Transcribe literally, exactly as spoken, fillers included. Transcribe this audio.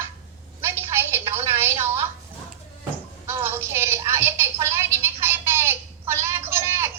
ไม่มีใครเห็นน้องไนท์เนาะ อ๋อโอเคอ่ะเอเปกคนแรกดีไหมคะเอเปกคนแรกข้อแรก